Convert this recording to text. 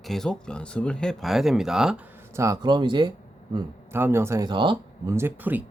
계속 연습을 해 봐야 됩니다. 자, 그럼 이제 다음 영상에서 문제풀이.